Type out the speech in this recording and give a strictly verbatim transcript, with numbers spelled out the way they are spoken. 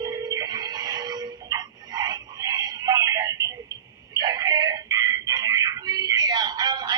Yeah, um,